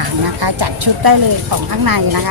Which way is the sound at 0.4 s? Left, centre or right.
Right.